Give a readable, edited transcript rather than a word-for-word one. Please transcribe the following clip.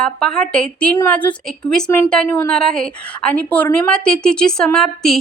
पहाटे 3 वाजून 21 मिनिटांनी होणार आहे आणि पौर्णिमा तिथीची समाप्ती.